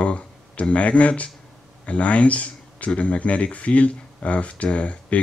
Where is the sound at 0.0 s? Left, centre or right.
Left.